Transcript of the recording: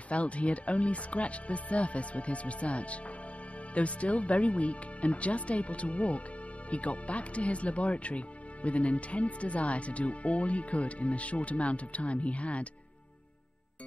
Felt he had only scratched the surface with his research. Though still very weak and just able to walk, he got back to his laboratory with an intense desire to do all he could in the short amount of time he had.